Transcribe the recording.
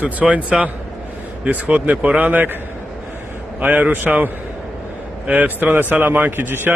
Wschód słońca, jest chłodny poranek, a ja ruszam w stronę Salamanki dzisiaj.